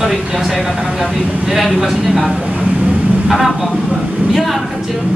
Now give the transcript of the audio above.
Sorry, yang saya katakan tadi, nilai edukasinya nggak ada. Karena apa? Dia anak kecil.